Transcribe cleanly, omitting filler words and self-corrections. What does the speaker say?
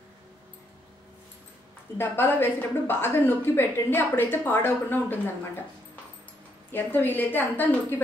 డబ్బాలో వేసేటప్పుడు బాగా నొక్కి పెట్టండి, అప్పుడైతే పాడవకుండా ఉంటుందన్నమాట. ఎంత వీలైతే అంత నొక్కి.